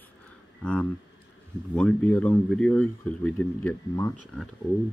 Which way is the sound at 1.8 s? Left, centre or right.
Centre.